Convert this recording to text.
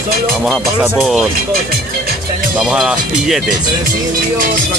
Vamos a pasar por... Vamos a las Illetes.